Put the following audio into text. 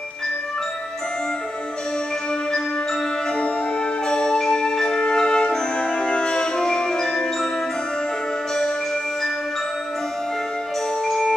(no speech)